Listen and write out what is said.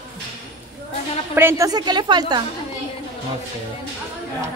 Pero entonces, ¿qué le falta? No sé.